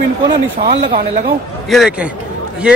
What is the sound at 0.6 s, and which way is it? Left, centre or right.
Speech, right.